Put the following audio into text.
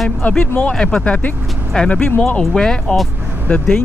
I'm a bit more empathetic and a bit more aware of the